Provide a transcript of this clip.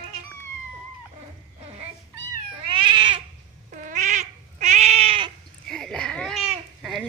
Alah, alah.